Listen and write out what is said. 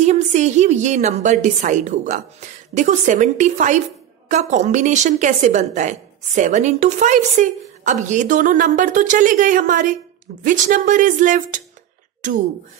से ही ये number decide होगा। देखो 75 का कॉम्बिनेशन कैसे बनता है, 7 इंटू 5 से। अब ये दोनों नंबर तो चले गए हमारे, which number is left? 2।